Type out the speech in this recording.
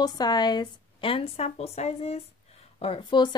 Size and sample sizes, or full size.